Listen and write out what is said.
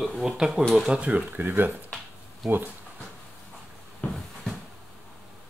Вот такой вот отверткой, ребят. Вот.